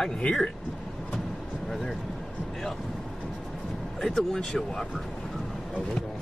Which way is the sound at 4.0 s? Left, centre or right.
Centre.